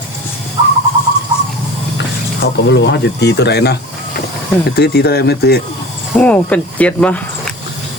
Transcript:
เขาก็บ่รู้เขาจะตีตัวไหนเนาะไม่ตื้อตีตัวไหนไม่ตื้อ โอ้เป็นเจ็ดบ่